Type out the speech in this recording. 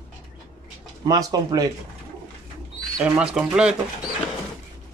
Más completo. Es más completo.